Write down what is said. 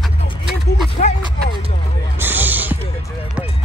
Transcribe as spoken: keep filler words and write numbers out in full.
Oh, and Boomy cutting? Oh no.